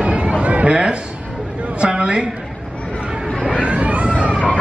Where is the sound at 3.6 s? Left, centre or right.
Right.